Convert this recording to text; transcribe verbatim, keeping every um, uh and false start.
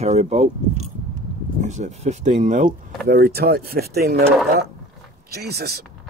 Carrier bolt is at fifteen mil. Very tight, fifteen mil at that. Jesus.